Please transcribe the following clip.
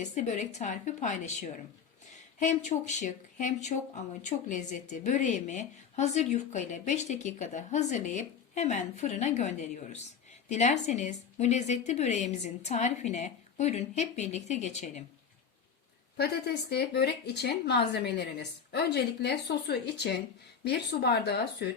Börek tarifi paylaşıyorum. Hem çok şık hem çok ama çok lezzetli böreğimi hazır yufka ile 5 dakikada hazırlayıp hemen fırına gönderiyoruz. Dilerseniz bu lezzetli böreğimizin tarifine buyurun hep birlikte geçelim. Patatesli börek için malzemelerimiz. Öncelikle sosu için 1 su bardağı süt,